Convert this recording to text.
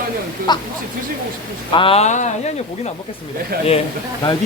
아니요, 그 혹시 드시고 싶으실까요? 아, 아니요, 고기는 안 먹겠습니다. 예. 날비.